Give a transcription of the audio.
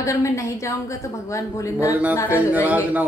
अगर मैं नहीं जाऊंगा तो भगवान भोलेनाथ नाराज हो जाएंगे। ना।